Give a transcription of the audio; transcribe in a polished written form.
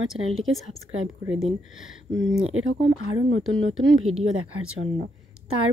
চ্যানেলটিকে সাবস্ক্রাইব করে দিন এরকম আরও নতুন নতুন ভিডিও দেখার জন্য। তার।